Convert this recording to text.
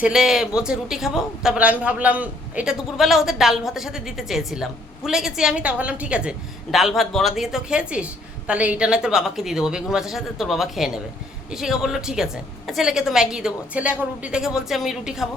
ছেলে বলছে রুটি খাবো, তারপর আমি ভাবলাম এটা দুপুরবেলা ওদের ডাল ভাতের সাথে দিতে চেয়েছিলাম, ভুলে গেছি আমি। তা ভাবলাম ঠিক আছে, ডাল ভাত বড়া দিয়ে তো খেয়েছিস, তাহলে এইটা নয় তোর বাবাকে দিয়ে দেবো, বেগুন ভাজার সাথে তোর বাবা খেয়ে নেবে। ইশিকা বললো ঠিক আছে। আর ছেলেকে তো ম্যাগি দেবো। ছেলে এখন রুটি দেখে বলছে আমি রুটি খাবো।